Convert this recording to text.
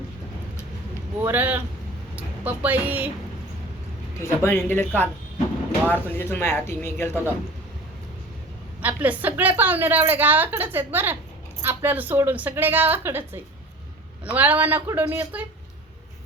Bore, पपई. तिच्या बहिणीने दिले काल वारतून देतो माझ्या हाती, मी गेलतो तर. आपले सगळे पाहुणे रावळे गावाकडेच आहेत बरं, आपल्याला सोडून सगळे गावाकडेच आहे. पण वाळवाना कुठून येतोय?